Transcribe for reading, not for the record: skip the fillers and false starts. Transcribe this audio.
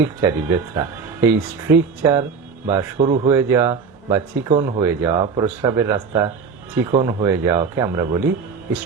Stricture urethra, এই stricture বা সরু হয়ে যাওয়া বা চিকন হয়ে যাওয়া, প্রস্রাবের রাস্তা চিকন হয়ে যাওয়াকে আমরা বলি।